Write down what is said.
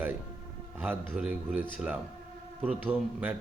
হাত ধরে ঘুরেছিলাম। প্রথম।